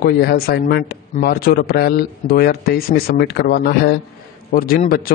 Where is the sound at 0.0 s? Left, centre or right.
Left.